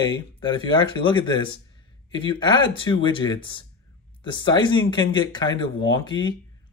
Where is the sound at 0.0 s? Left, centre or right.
Centre.